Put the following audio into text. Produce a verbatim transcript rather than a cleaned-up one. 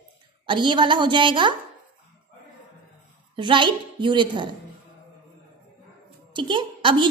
और ये वाला हो जाएगा राइट यूरेथर, ठीक है। अब ये।